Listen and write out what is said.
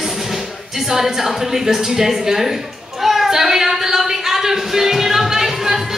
Decided to up and leave us 2 days ago. So we have the lovely Adam filling in on bass for us.